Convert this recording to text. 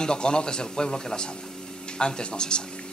Conoces el pueblo que la sabrá. Antes no se sabe.